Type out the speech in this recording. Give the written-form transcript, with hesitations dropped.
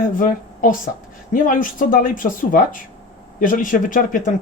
W osad. Nie ma już co dalej przesuwać, jeżeli się wyczerpie ten